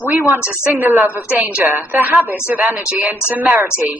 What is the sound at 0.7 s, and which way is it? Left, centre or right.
A woman's voice, right.